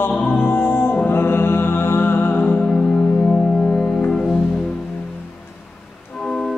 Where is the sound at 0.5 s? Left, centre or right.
Left.